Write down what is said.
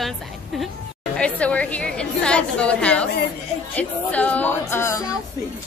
Inside. All right, so we're here inside the boathouse. It's so